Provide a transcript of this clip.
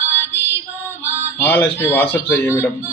மகாலட்சுமி வாசம் செய்யும் இடம்.